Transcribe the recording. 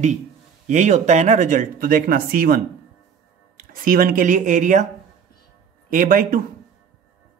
D, यही होता है ना रिजल्ट। तो देखना C1 के लिए एरिया A/2।